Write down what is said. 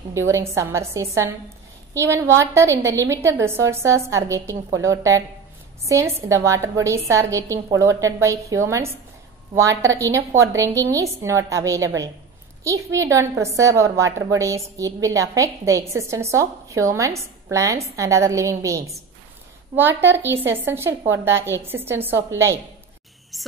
During summer season. Even water in the limited resources are getting polluted. Since the water bodies are getting polluted by humans, water enough for drinking is not available. If we don't preserve our water bodies, it will affect the existence of humans, plants and other living beings. Water is essential for the existence of life.